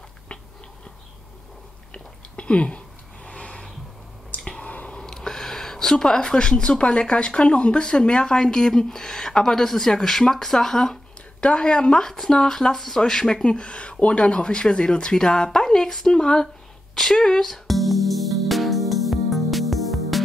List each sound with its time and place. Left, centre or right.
2.3 s a sound: left
4.6 s a sound: left
5.0 s speech: centre
11.4 s speech: left
12.1 s speech: centre
16.9 s music: centre